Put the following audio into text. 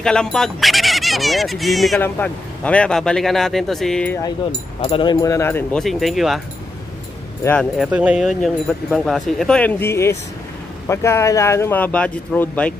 Kalampag. Mamaya si Jimmy Kalampag. Mamaya babalikan natin to si Idol. Tatanungin muna natin. Bossing, thank you ah. Ayan, ito ngayon yung iba't ibang klase. Ito MDS. Pagka kailangan ng mga budget road bike.